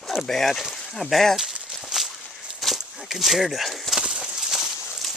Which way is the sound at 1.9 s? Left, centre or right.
Centre.